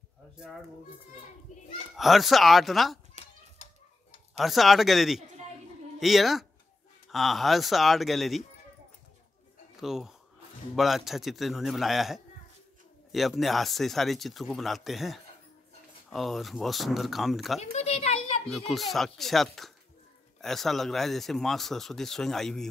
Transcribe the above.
हर्ष art ना, हर्ष art gallery यही है ना? हाँ, हर्ष आर्ट गैलरी। तो बड़ा अच्छा चित्र इन्होंने बनाया है। ये अपने हाथ से सारे चित्रों को बनाते हैं और बहुत सुंदर काम इनका, बिल्कुल साक्षात ऐसा लग रहा है जैसे माँ सरस्वती स्वयं आई हुई।